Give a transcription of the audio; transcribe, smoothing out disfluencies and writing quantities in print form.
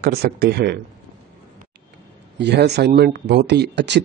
कर सकते हैं। यह असाइनमेंट बहुत ही अच्छी।